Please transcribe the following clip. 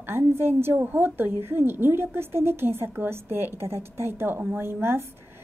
安全情報というふうに入力してね、検索をしていただきたいと思います。